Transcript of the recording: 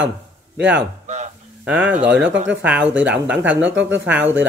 Biết không? Đó, rồi nó có cái phao tự động, bản thân nó có cái phao tự động.